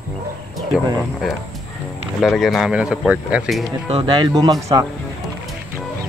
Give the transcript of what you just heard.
Yung, ayan. Lalagyan namin ng support. Ayan, sige. Ito, dahil bumagsak.